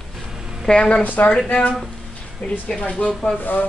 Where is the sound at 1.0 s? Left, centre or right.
Left.